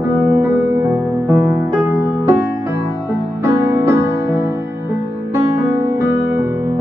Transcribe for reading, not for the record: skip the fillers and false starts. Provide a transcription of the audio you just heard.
(no speech)